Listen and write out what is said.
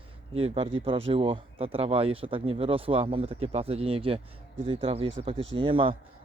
Gdzie bardziej prażyło, ta trawa jeszcze tak nie wyrosła. Mamy takie place gdzieniegdzie, gdzie tej trawy jeszcze praktycznie nie ma.